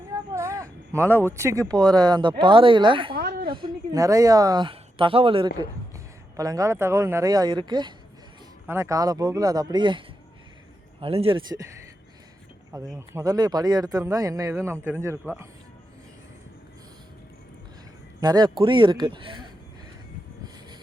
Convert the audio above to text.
மலை உச்சிக்கு போகிற அந்த பாறையில் நிறையா தகவல் இருக்குது. பழங்கால தகவல் நிறையா இருக்குது. ஆனால் காலப்போக்கில் அது அப்படியே அழிஞ்சிருச்சு. அது முதல்ல படி எடுத்திருந்தால் என்ன ஏதுன்னு நாம் தெரிஞ்சிருக்கலாம். நிறையா குறி இருக்குது.